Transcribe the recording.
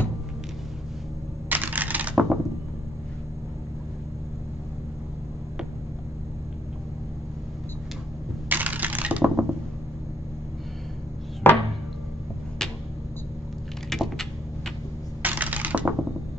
Three.